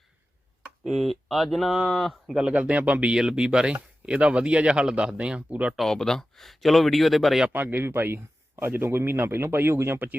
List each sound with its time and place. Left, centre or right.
0.9 s speech: centre
2.3 s speech: right
3.2 s speech: centre
5.7 s speech: centre
7.5 s speech: right